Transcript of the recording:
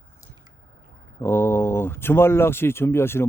주말 낚시 준비하시는.